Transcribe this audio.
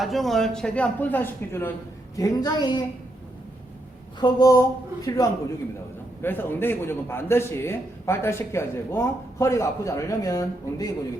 하중을 최대한 분산시켜주는 굉장히 크고 필요한 근육입니다. 그죠? 그래서 엉덩이 근육은 반드시 발달시켜야 되고 허리가 아프지 않으려면 엉덩이 근육이.